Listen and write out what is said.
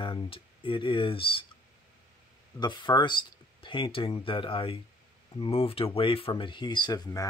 And it is the first painting that I moved away from adhesive.